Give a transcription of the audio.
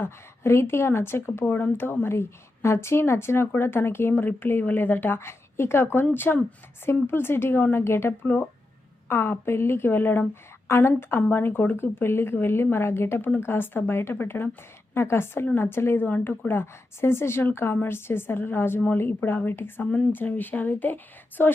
రీతిగా నచ్చకపోవడంతో మరి నచ్చినా కూడా తనకేం రిప్లై ఇవ్వలేదట. ఇక కొంచెం సింపుల్సిటీగా ఉన్న గెటప్లో ఆ పెళ్ళికి వెళ్ళడం, అనంత్ అంబానీ కొడుకు పెళ్ళికి వెళ్ళి మరి ఆ గెటప్ను కాస్త బయట పెట్టడం నాకు అస్సలు నచ్చలేదు అంటూ కూడా సెన్సేషనల్ కామెంట్స్ చేశారు రాజమౌళి. ఇప్పుడు ఆ వీటికి సంబంధించిన విషయాలైతే సోషల్.